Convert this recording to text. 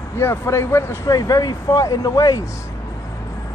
Yeah, for they went astray very far in the ways.